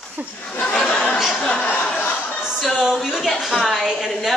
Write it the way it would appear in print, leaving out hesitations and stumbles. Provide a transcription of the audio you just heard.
So we would get high, and